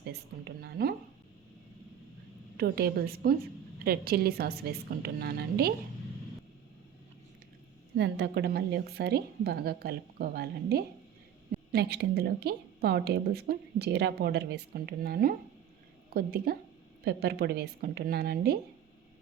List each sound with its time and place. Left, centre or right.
0.0 s a sound: right
2.6 s a woman's voice: right
7.9 s a woman's voice: right